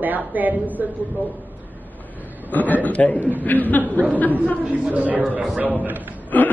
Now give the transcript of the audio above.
About that encyclical. Hey. She wants to hear about relevance.